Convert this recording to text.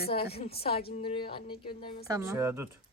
Sakin, sakin duruyor. Anne göndermesin. Tamam. Şöyle tut.